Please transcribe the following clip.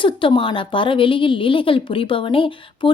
சுத்தமான பரவெளியில் லீலைகள் புரிபவனே.